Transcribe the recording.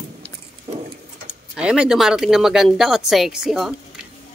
Ayun, may dumarating na maganda at sexy, oh.